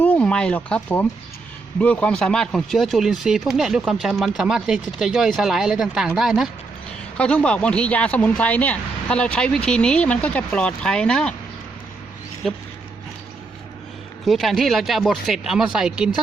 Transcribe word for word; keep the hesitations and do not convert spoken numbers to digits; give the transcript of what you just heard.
ไม่หรอกครับผม ด้วยความสามารถของเชื้อจุลินทรีย์พวกเนี้ยด้วยความมันสามารถจะจะย่อยสลายอะไรต่างๆ ได้นะ เขาถึงบอกบางทียาสมุนไพรเนี่ย ถ้าเราใช้วิธีนี้มันก็จะปลอดภัยนะ เดี๋ยว คือแทนที่เราจะบดเสร็จเอามาใส่กิน